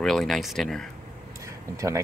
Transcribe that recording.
Really nice dinner. Until next.